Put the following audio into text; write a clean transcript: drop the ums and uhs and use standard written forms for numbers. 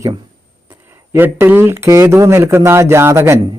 8-ൽ കേതു നിൽക്കുന്ന ജാതകൻ.